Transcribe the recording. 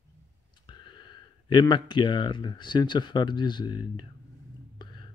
E macchiarle senza far disegno.